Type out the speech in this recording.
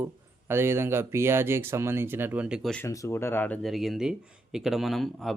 అదేవిధంగా పియాజేకి సంబంధించినటువంటి క్వశ్చన్స్ కూడా రావడం జరిగింది. ఇక్కడ మనం.